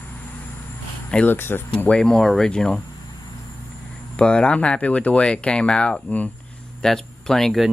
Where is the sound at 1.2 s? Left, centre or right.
Left.